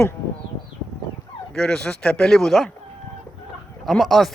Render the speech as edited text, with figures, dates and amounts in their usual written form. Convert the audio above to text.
Görüyorsunuz tepeli bu da. Ama az.